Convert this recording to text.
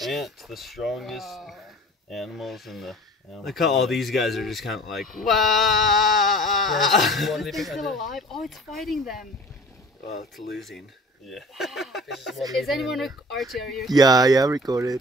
Ants, the strongest animals in the animal Look how all these guys are just kind of like, wow. They're still alive. Oh, it's fighting them. Well, it's losing. Yeah. Is anyone Archie? Are you? Yeah, recorded.